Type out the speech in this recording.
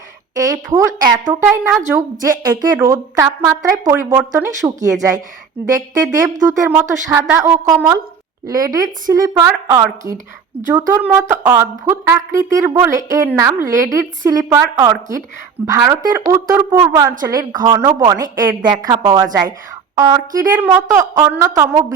এই ফুল এতটাই নাজুক যে একে রোদ তাপমাত্রায় পরিবর্তনে শুকিয়ে যায়। দেখতে দেবদূতের মতো সাদা ও কোমল। Ladies slipper orchid, জুতোর মতো অদ্ভুত আকৃতির বলে এর নাম ladies slipper orchid. ভারতের উত্তর পূর্বাঞ্চলের ঘন বনে এর দেখা পাওয়া যায়। অর্কিডের মতো অন্যতম।